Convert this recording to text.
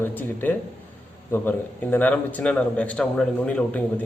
வச்சுக்கிட்டு இதோ பாருங்கள், இந்த நரம்பு சின்ன நரம்பு எக்ஸ்ட்ரா முன்னாடி நுனியில் விட்டுங்க.